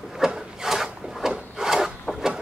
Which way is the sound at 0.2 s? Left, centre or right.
Centre.